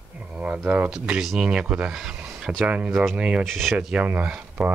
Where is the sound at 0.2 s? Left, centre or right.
Centre.